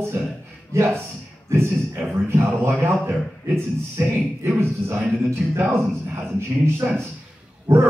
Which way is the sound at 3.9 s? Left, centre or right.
Right.